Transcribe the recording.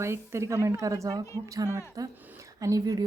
एक तरी कमेंट करत जावा, खूप छान वाटतं. आणि व्हिडिओ.